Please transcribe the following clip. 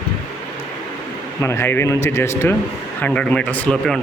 మన హైవే నుంచి just 100 metres లోపే.